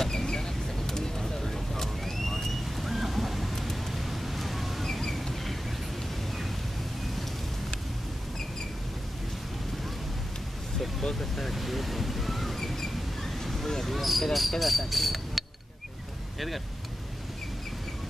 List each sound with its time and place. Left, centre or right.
0.1 s vehicle: centre
1.4 s vehicle: centre
4.8 s a sound: centre
11.0 s speech: centre
11.5 s waves: centre
12.7 s a sound: centre
16.3 s vehicle: centre